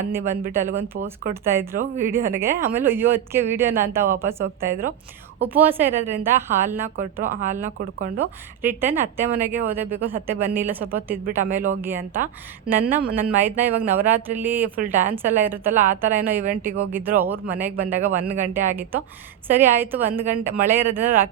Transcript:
ಅಲ್ಲಿ ಬಂದುಬಿಟ್ಟು ಅಲ್ಲಿಗೊಂದು ಪೋಸ್ ಕೊಡ್ತಾಯಿದ್ರು ವೀಡಿಯೋನಿಗೆ. ಆಮೇಲೆ ಅಯ್ಯೋ ಅದಕ್ಕೆ ವೀಡಿಯೋನ ಅಂತ ವಾಪಸ್ ಹೋಗ್ತಾಯಿದ್ರು. ಉಪವಾಸ ಇರೋದ್ರಿಂದ ಹಾಲನ್ನ ಕೊಟ್ಟರು. ಹಾಲನ್ನ ಕುಡ್ಕೊಂಡು ರಿಟರ್ನ್ ಅತ್ತೆ ಮನೆಗೆ ಹೋದೆ. Because ಅತ್ತೆ ಬನ್ನಿಲ್ಲ, ಸ್ವಲ್ಪ ಹೊತ್ತು ಇದ್ಬಿಟ್ಟು ಆಮೇಲೆ ಹೋಗಿ ಅಂತ. ನನ್ನ ಮೈದ್ನ ಇವಾಗ ನವರಾತ್ರಿಲಿ ಫುಲ್ ಡ್ಯಾನ್ಸ್ ಎಲ್ಲ ಇರುತ್ತಲ್ಲ, ಆ ಥರ ಏನೋ ಇವೆಂಟಿಗೆ ಹೋಗಿದ್ರು. ಅವ್ರ ಮನೆಗೆ ಬಂದಾಗ 1 ಗಂಟೆ ಆಗಿತ್ತು. ಸರಿ ಆಯಿತು, 1 ಗಂಟೆ ಮಳೆ ಇರೋದ್ರಿಂದ.